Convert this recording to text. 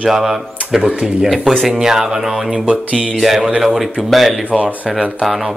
Le bottiglie. E poi segnavano ogni bottiglia, è uno dei lavori più belli forse in realtà, no?